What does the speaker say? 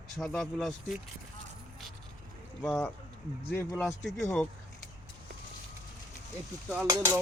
সাদা প্লাস্টিক বা যে প্লাস্টিকই হোক, একটু টানলে।